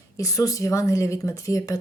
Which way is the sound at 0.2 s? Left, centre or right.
Left.